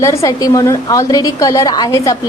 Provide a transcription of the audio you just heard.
कलरसाठी म्हणून already colour आहेच आपल्या.